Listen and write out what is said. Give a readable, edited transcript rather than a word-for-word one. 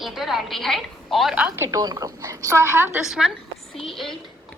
Either aldehyde or a ketone group. So I have this one C8.